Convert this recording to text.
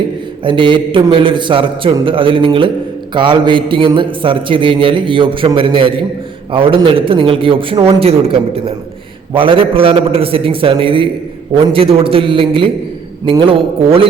അതിന്റെ ഏറ്റവും മേലൊരു സെർച്ച് ഉണ്ട്. അതിൽ നിങ്ങൾ കാൾ വെയിറ്റിംഗ് എന്ന് സെർച്ച് ചെയ്ത് കഴിഞ്ഞാൽ ഈ ഓപ്ഷൻ വരുന്നതായിരിക്കും. അവിടെ നിന്ന് എടുത്ത് നിങ്ങൾക്ക് ഈ ഓപ്ഷൻ ഓൺ ചെയ്ത് കൊടുക്കാൻ പറ്റുന്നതാണ്. വളരെ പ്രധാനപ്പെട്ട ഒരു സെറ്റിങ്സ് ആണ് ഇത്. ഓൺ ചെയ്ത് കൊടുത്തില്ലെങ്കിൽ നിങ്ങൾ കോളിൽ.